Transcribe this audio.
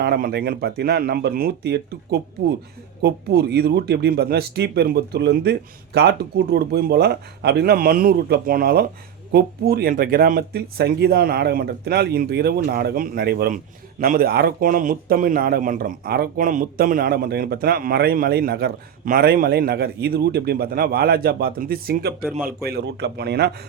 நாடகமன்றம் எங்கன்னு பார்த்தீங்கன்னா நம்பர் 108 கொப்பூர். கொப்பூர் இது ரூட் எப்படின்னு பார்த்தீங்கன்னா ஸ்ரீபெரும்புத்தூர்லேருந்து காட்டுக்கூட்டு ரோடு போயும் போகலாம். அப்படின்னா மன்னூர் ரூட்டில் போனாலும் கொப்பூர் என்ற கிராமத்தில் சங்கீதா நாடகமன்றத்தினால் இன்று இரவு நாடகம் நடைபெறும். நமது அரக்கோணம் முத்தமிழ் நாடகமன்றம், அரக்கோணம் முத்தமிழ் நாடகமன்றம் பார்த்தீங்கன்னா மறைமலை நகர், மறைமலை நகர். இது ரூட் எப்படின்னு பார்த்தீங்கன்னா வாலாஜாபாத்லேருந்து சிங்கப்பெருமாள் கோயில் ரூட்டில் போனீங்கன்னா